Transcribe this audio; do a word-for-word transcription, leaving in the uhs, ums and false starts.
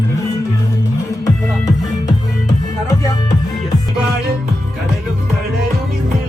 കടലും കടലും.